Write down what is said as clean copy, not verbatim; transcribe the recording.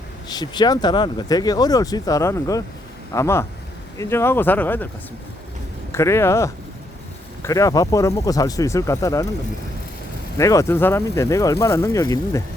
쉽지 않다라는 거, 되게 어려울 수 있다라는 걸 아마 인정하고 살아가야 될 것 같습니다. 그래야 밥 벌어먹고 살 수 있을 것 같다라는 겁니다. 내가 어떤 사람인데, 내가 얼마나 능력이 있는데.